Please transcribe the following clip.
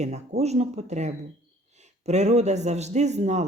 На кожну потребу. Природа завжди знала.